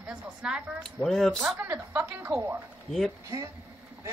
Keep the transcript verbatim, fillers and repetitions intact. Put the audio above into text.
Invisible snipers. Whatevs. Welcome to the fucking Corps. Yep. Kid,